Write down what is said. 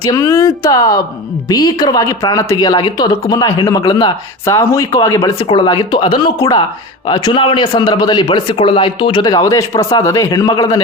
ಅತ್ಯಂತ ಭೀಕರವಾಗಿ ಪ್ರಾಣ ತೆಗೆಯಲಾಗಿತ್ತು. ಅದಕ್ಕೂ ಮುನ್ನ ಹೆಣ್ಣು ಮಗಳನ್ನ ಸಾಮೂಹಿಕವಾಗಿ ಬಳಸಿಕೊಳ್ಳಲಾಗಿತ್ತು. ಅದನ್ನು ಕೂಡ ಚುನಾವಣೆಯ ಸಂದರ್ಭದಲ್ಲಿ ಬಳಸಿಕೊಳ್ಳಲಾಯಿತು. ಜೊತೆಗೆ ಅವಧೇಶ್ ಪ್ರಸಾದ್ ಅದೇ ಹೆಣ್ಮಗಳನ್ನ.